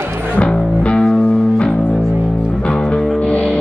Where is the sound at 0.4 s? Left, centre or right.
Left.